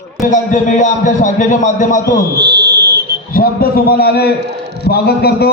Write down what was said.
एकमेकांचे मी या आमच्या शाखेच्या माध्यमातून शब्द सुमनाने स्वागत करतो.